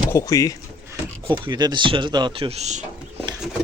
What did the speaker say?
Kokuyu da dışarı dağıtıyoruz.